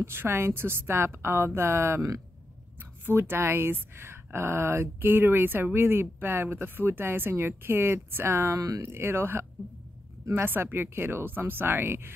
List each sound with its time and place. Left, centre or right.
0.0 s a woman's voice: right
3.1 s speech: right
8.5 s speech: right
8.8 s a woman's voice: right